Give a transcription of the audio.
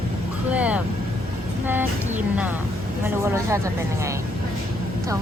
คือแบบ น่ากินอ่ะ ไม่รู้ว่ารสชาติจะเป็นยังไง แต่